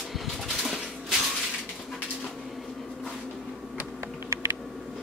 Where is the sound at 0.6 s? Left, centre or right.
Centre.